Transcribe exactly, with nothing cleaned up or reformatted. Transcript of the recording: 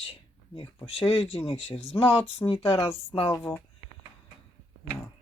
Niech posiedzi, niech się wzmocni teraz znowu. No.